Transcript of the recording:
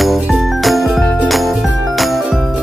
(no speech)